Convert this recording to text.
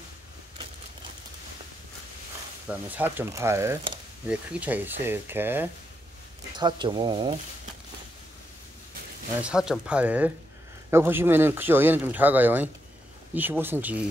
그 다음에 4.8. 이렇게 크기 차이 있어요. 이렇게 4.5, 4.8. 여기 보시면은 그죠? 얘는 좀 작아요. 25cm.